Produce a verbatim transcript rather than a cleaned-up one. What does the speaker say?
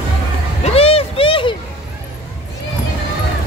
Bilis, bilis!